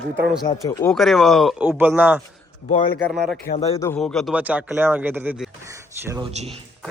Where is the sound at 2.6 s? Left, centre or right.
Left.